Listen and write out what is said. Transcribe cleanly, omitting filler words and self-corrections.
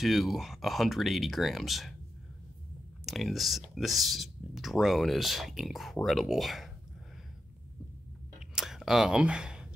To 180 grams. I mean, this drone is incredible.